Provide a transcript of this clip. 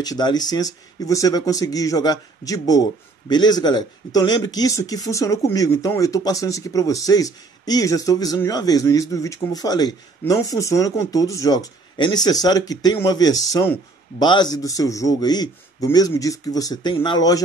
Te dar a licença e você vai conseguir jogar de boa. Beleza, galera? Então lembre que isso aqui funcionou comigo. Então eu estou passando isso aqui para vocês e já estou avisando de uma vez, no início do vídeo, como eu falei, não funciona com todos os jogos. É necessário que tenha uma versão base do seu jogo aí, do mesmo disco que você tem, na loja.